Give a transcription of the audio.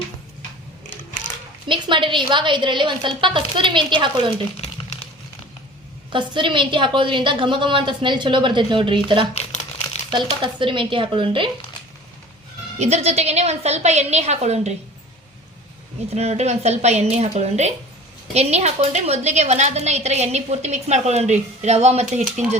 Mix ಮಾಡಿರಿ. ಇವಾಗ ಇದರಲ್ಲಿ ಒಂದು ಸ್ವಲ್ಪ ಕಸ್ತೂರಿ ಮೆಂತಿ ಹಾಕೊಳ್ಳೋಣ್ರಿ. ಕಸ್ತೂರಿ ಮೆಂತಿ ಹಾಕೋದ್ರಿಂದ ಘಮ ಘಮ ಅಂತ ಸ್ಮೆಲ್ ಚಲೋ ಬರ್ತೈತೆ ನೋಡ್ರಿ. ಈ ಥರ ಸ್ವಲ್ಪ ಕಸ್ತೂರಿ ಮೆಂತಿ ಹಾಕೊಳ್ಳೋಣ್ರಿ. ಇದ್ರ ಜೊತೆಗೇನೆ ಒಂದು ಸ್ವಲ್ಪ ಎಣ್ಣೆ ಹಾಕೊಳ್ಳೋಣ್ರಿ. ಈ ಥರ ನೋಡ್ರಿ, ಒಂದು ಸ್ವಲ್ಪ ಎಣ್ಣೆ ಹಾಕೊಳ್ಳೋಣ್ರಿ. ಎಣ್ಣೆ ಹಾಕೊಂಡ್ರಿ ಮೊದಲಿಗೆ ಒಣದನ್ನ ಈ ಥರ ಎಣ್ಣೆ ಪೂರ್ತಿ ಮಿಕ್ಸ್ ಮಾಡ್ಕೊಳ್ಳೋಣ್ರಿ ರವಾ ಮತ್ತು ಹಿಟ್ಟಿನ ಜೊತೆ.